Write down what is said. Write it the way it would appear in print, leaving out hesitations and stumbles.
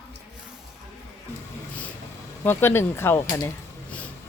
หัวก็นึ่งข้าวค่ะเนี่ย